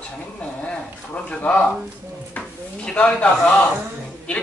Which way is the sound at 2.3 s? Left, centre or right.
Centre.